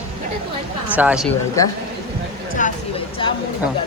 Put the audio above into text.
ચા સિવાય કા? ચા સિવાય, ચા. હા.